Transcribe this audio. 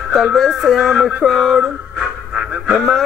Tal vez sea mejor. Me